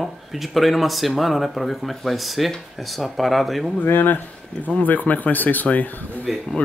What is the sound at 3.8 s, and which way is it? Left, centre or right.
Speech, left.